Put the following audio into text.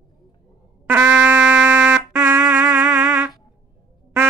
(no speech)